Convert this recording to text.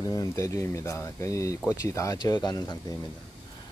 대주입니다. 거의 꽃이 다 져가는 상태입니다.